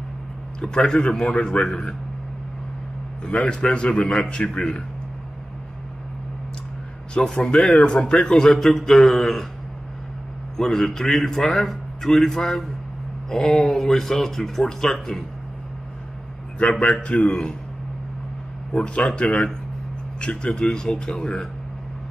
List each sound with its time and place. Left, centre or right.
0.6 s a man's voice: centre
3.3 s a man's voice: left
7.3 s a man's voice: left; by 9.5 s centre
10.6 s a man's voice: centre
16.8 s a man's voice: left
18.7 s a man's voice: centre